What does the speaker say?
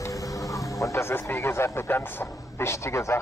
Und das ist, wie gesagt, eine ganz wichtige Sache.